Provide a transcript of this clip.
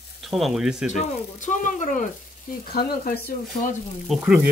처음 한 거 1세대. 처음 한 거랑은 이 가면 갈수록 좋아지고 있네. 어, 그러게.